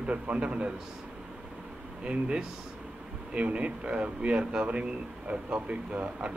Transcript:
Fundamentals. In this unit, we are covering a topic.